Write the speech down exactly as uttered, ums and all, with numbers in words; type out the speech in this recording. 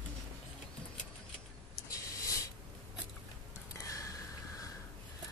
(no speech)